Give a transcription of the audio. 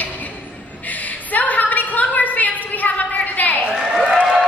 So, how many Clone Wars fans do we have up there today?